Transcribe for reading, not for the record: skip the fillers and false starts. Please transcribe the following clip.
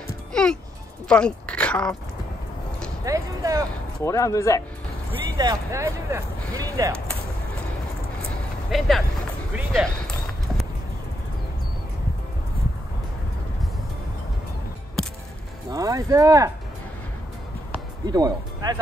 うん、バンカー。大丈夫だよ。これはむずい。グリーンだよ。大丈夫だよ。グリーンだよ。メンタル。グリーンだよ。ナイス。いいと思うよ。ナイス。